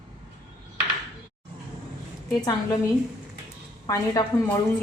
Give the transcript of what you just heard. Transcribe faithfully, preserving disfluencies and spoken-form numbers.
ते चांगलं मी पाणी टाकून मळून.